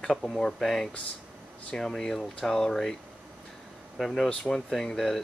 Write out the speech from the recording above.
A couple more banks, see how many it'll tolerate. But I've noticed one thing, that